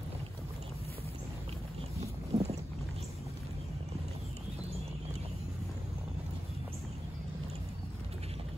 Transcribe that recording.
(no speech)